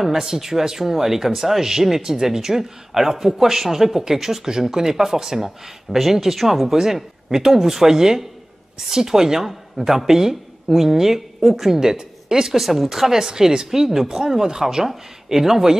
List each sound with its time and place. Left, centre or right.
0.0 s speech: centre
6.7 s speech: centre
12.5 s speech: centre
13.1 s speech: centre
13.7 s speech: centre
14.0 s speech: right